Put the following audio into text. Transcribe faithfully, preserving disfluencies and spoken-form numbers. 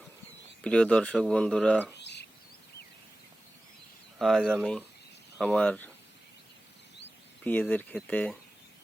প্রিয় দর্শক বন্ধুরা, আজ আমি আমার পেঁয়াজের ক্ষেতে।